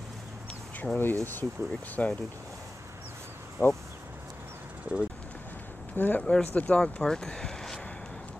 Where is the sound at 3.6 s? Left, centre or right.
Right.